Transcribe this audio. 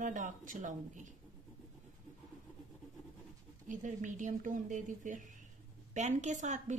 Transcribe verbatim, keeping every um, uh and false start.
Dark चलाऊंगी, इधर medium tone दे दी। फिर pen के साथ भी।